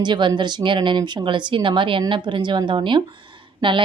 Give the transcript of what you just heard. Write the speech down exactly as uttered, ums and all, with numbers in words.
வந்துருச்சுங்க. ரெண்டு நிமிஷம் கழிச்சு இந்த மாதிரி எண்ணெய் பிரிஞ்சு வந்தோடனையும் நல்லா.